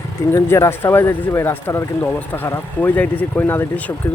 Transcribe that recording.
তিনজন যে রাস্তা বাই যাইতেছি ভাই, রাস্তাটার কিন্তু অবস্থা খারাপ, কই যাইতেছি কই না যাইতেছি সব কিছু।